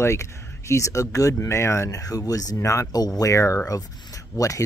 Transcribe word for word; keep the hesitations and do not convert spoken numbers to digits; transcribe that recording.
Like, he's a good man who was not aware of what his